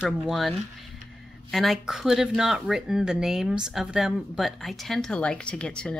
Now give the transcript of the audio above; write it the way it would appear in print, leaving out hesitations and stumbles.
From one, and I could have not written the names of them, but I tend to like to get to